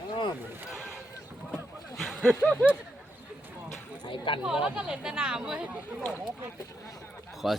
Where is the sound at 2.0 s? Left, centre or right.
Centre.